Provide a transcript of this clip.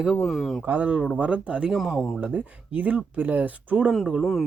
மிகவும் காதலர்களோட வரத்து அதிகமாகவும் உள்ளது. இதில் பிற ஸ்டூடெண்ட்டுகளும்.